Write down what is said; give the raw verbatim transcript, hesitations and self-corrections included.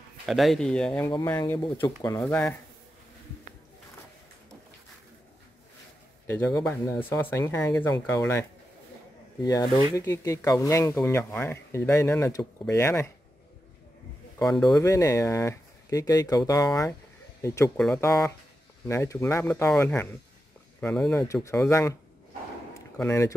Ở đây thì em có mang cái bộ trục của nó ra để cho các bạn so sánh hai cái dòng cầu này. Thì đối với cái, cái cầu nhanh, cầu nhỏ ấy, thì đây nó là trục của bé này. Còn đối với này cái cây cầu to ấy thì trục của nó to. Đấy, trục láp nó to hơn hẳn và nó là trục sáu răng. Còn này là trục.